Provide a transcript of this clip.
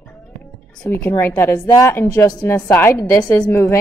So we can write that as that, and just an aside, this is moving.